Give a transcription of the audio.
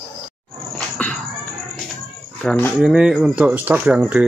Dan ini untuk stok yang di